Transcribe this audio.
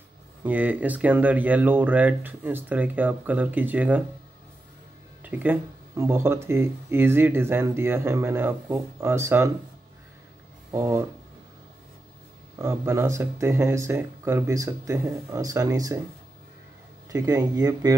ये इसके अंदर येलो, रेड इस तरह के आप कलर कीजिएगा, ठीक है। बहुत ही इजी डिज़ाइन दिया है मैंने आपको, आसान, और आप बना सकते हैं, इसे कर भी सकते हैं आसानी से, ठीक है। ये पेड़।